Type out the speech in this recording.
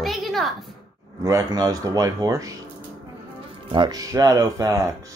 Big enough. You recognize the white horse? That's Shadowfax.